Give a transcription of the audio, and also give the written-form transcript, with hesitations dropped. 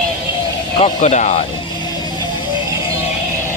Crocodile.